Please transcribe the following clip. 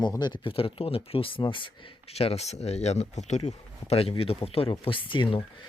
Гонити 1,5 тони, плюс у нас, ще раз я повторю, в попередньому відео повторював, постійно.